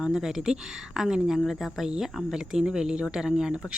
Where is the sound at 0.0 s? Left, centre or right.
Centre.